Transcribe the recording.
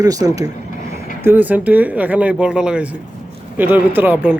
30 centi, 30 centi এখানে এই বলটা লাগাইছি, এটার ভিতরে আপ ডাউন।